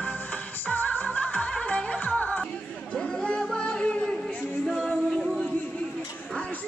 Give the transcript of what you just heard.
这夜我日是浓郁。